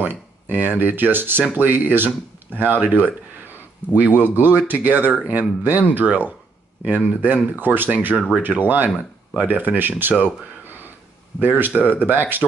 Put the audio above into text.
And it just simply isn't how to do it. We will glue it together and then drill. And then, of course, things are in rigid alignment by definition. So there's the backstory.